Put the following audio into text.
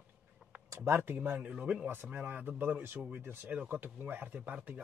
Partyga maanan iloobin, waa sameynaya. Dad badan oo isoo weydiin, Siciid oo 50,000 waa xirtay partyga.